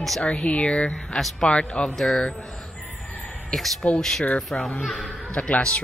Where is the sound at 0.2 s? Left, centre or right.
Left.